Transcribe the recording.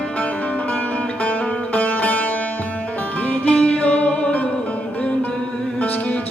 Gidiyorum gündüz.